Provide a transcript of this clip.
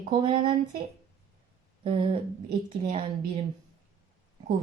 Kovalenti etkileyen birim.